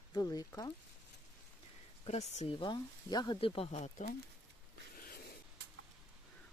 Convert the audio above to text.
Велика, красива, ягоди багато.